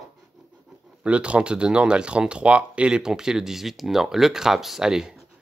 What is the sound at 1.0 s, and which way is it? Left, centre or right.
Speech, right.